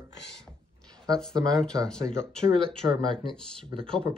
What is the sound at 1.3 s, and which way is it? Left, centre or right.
Speech, centre.